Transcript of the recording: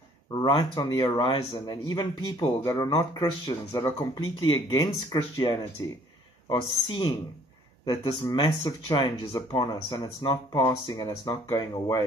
right on the horizon. And even people that are not Christians, that are completely against Christianity, are seeing that this massive change is upon us, and it's not passing and it's not going away.